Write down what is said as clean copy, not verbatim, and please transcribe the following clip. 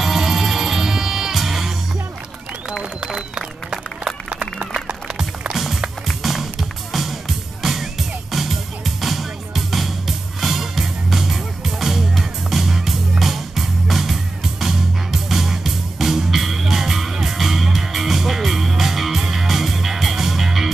That was the first one, right?